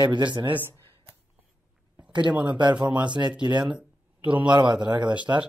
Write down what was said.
Klimanın performansını etkileyen durumlar vardır arkadaşlar.